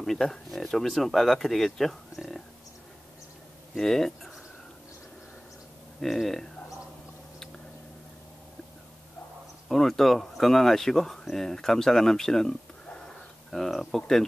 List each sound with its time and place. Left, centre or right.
0.0 s speech: centre
3.7 s speech: centre
5.9 s speech: centre
9.7 s speech: centre
12.8 s a sound: centre
13.5 s speech: centre